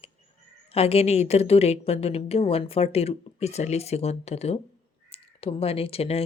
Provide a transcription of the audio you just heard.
ಹಾಗೆಯೇ ಇದರದ್ದು ರೇಟ್ ಬಂದು ನಿಮಗೆ 140 ರುಪೀಸಲ್ಲಿ ಸಿಗುವಂಥದ್ದು. ತುಂಬಾ ಚೆನ್ನಾಗಿ.